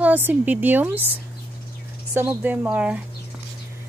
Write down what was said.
Cymbidiums. Some of them are